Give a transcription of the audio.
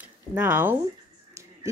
Now,